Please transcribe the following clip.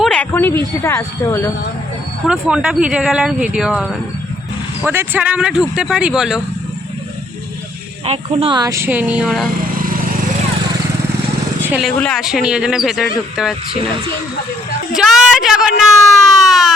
ওর এখনই বৃষ্টিটা আসতে হলো, পুরো ফোনটা ভিজে গেলে আর ভিডিও হবে না। ওদের ছাড়া আমরা ঢুকতে পারি বলো? এখনো আসেনি ওরা, ছেলেগুলো আসেনি, ওই জন্য ভেতরে ঢুকতে পারছি না। জয় জগন্নাথ।